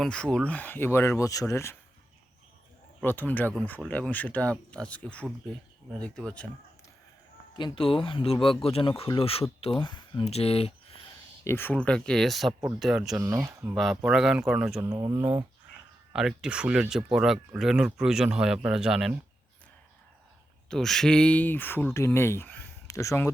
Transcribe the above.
ফুল এবারের বছরের প্রথম ড্রাগন ফুল এবং সেটা আজকে ফুটবে, আপনারা দেখতে পাচ্ছেন। কিন্তু দুর্ভাগ্যজনক হলেও সত্য যে এই ফুলটাকে সাপোর্ট দেওয়ার জন্য বা পরাগায়ন করানোর জন্য অন্য আরেকটি ফুলের যে পরাগ রেণুর প্রয়োজন হয় আপনারা জানেন, তো সেই ফুলটি নেই। তো সঙ্গত।